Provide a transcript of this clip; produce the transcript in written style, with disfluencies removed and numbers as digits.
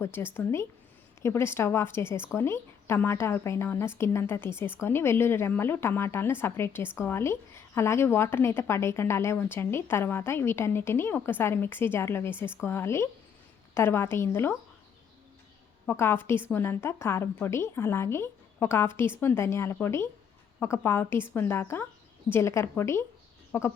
వచ్చేస్తుంది. ఇప్పుడు stove off చేసేసుకొని టమాటాల పైన ఉన్న స్కిన్ అంతా తీసేసుకొని వెల్లుల్లి రెమ్మలు టమాటాలను సపరేట్ చేసుకోవాలి. అలాగే వాటర్ని అయితే పడేయకుండా అలా ఉంచండి. తర్వాత వీటన్నిటిని ఒకసారి మిక్సీ జార్లో వేసేసుకోవాలి. తర్వాత ఇందులో ఒక half tea spoon అంతా కారం పొడి, అలాగే ఒక half tea spoon ధనియాల పొడి, ఒక పావు టీ స్పూన్ దాకా జీలకర్ర పొడి, ఒక